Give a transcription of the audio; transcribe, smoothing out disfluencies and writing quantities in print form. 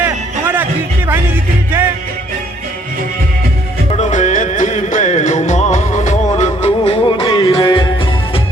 અમારા કીર્તિભાઈની દીકરી છે. વેથી પેલું માન નોર તું રે.